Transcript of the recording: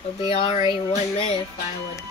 It'll be already 1 minute if I would.